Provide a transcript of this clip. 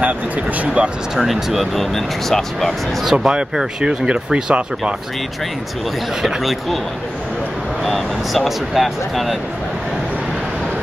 Have the Kickr shoe boxes turn into a little miniature saucer boxes. So buy a pair of shoes and get a free saucer box. Get a free training tool, yeah, a really cool one. And the saucer pass is kind of